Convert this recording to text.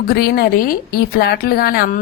Greenery. ఈ ఫ్లాట్లు గాని.